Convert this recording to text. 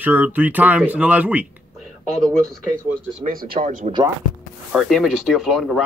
Three times in the last week. Although Wilson's case was dismissed and charges were dropped, her image is still floating around.